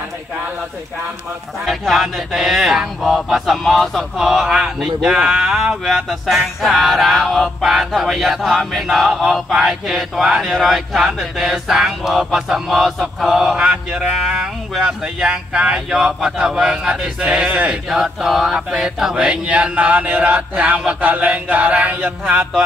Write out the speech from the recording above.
Khanti tesaṃ vūpasamo sukho. Aniccā vata saṅkhārā uppādavayadhammino uppajjitvā nirujjhanti tesaṃ vūpasamo sukho. Aciraṃ vata yaṃ kāyo paṭhaviṃ adhisessati chuddho apetaviññāṇo niratthaṃ va kaliṅgaraṃ. Yathā.